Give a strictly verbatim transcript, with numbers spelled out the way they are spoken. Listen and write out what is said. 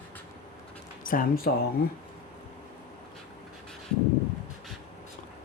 สามสอง